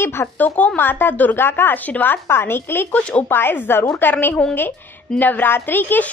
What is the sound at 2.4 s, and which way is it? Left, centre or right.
Speech, left.